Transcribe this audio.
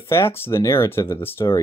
The facts of the narrative of the story